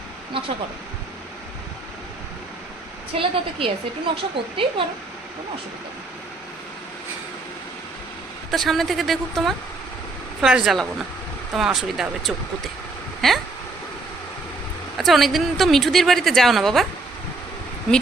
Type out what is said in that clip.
নকশা করো। ছেলে তাতে কি আছে, একটু নকশা করতেই পারো, কোনো অসুবিধা নেই। তো সামনে থেকে দেখুক, তোমার ফ্ল্যাশ জ্বালাবো না, তোমার অসুবিধা হবে চোখকুতে। হ্যাঁ, আচ্ছা, অনেকদিন তো মিঠুদির বাড়িতে যাও না বাবা।